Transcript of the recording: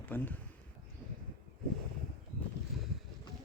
आपण.